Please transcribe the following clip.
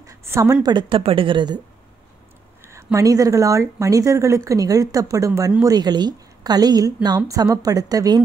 சமன்படுத்தப்படுகிறது. மனிதர்களால் மனிதர்களுக்கு நிகழ்த்தப்படும் வன்முறைகளை கலையில் நாம் சமப்படுத்த வேண்டும்.